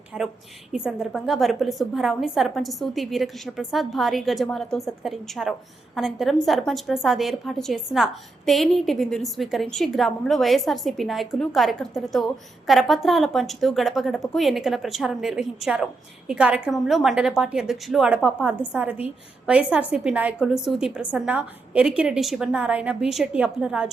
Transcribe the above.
ఈ సందర్భంగా వరుపుల సుబ్బారావుని సర్పంచ్ సూతి వీరకృష్ణ ప్రసాద్ భారీ గజమాలతో సత్కరించారు. అనంతరం సర్పంచ్ ప్రసాద్ ఏర్పాటు చేసిన తేనీటి విందును స్వీకరించి గ్రామంలో వైఎస్ఆర్సీపీ నాయకులు, కార్యకర్తలతో కరపత్రాల పంచుతూ గడప గడపకు ఎన్నికల ప్రచారం నిర్వహించారు. ఈ కార్యక్రమంలో మండల పార్టీ అధ్యక్షులు అడప పార్థసారథి, వైఎస్ఆర్సీపీ నాయకులు సూతి ప్రసన్న, ఎరికిరెడ్డి శివనారాయణ, బీశెట్టి అప్పలరాజు.